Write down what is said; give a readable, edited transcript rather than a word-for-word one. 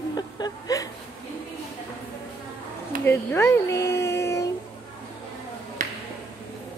Good morning!